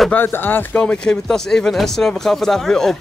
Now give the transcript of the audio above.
Buiten aangekomen, ik geef de tas even aan Esra. We gaan vandaag weer op.